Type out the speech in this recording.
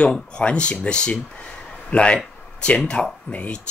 用反省的心来检讨每一。